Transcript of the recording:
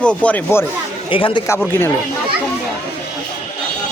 পরে পরে এখান থেকে কাপড় কিনে।